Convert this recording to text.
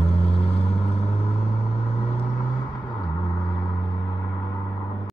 (no speech)